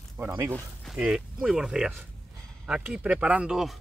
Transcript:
Bueno, amigos, muy buenos días. Aquí preparando.